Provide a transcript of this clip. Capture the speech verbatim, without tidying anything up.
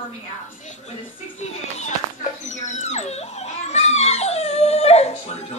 Apps with a sixty day satisfaction guarantee and a two-year warranty.